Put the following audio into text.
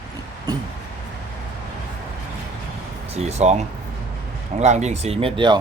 42 ข้างล่างวิ่ง 4 เม็ดเดียว